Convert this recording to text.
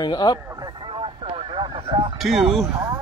Up to.